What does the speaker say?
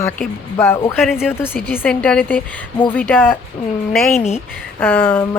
মাকে বা ওখানে যেহেতু সিটি সেন্টারেতে মুভিটা নেয়নি।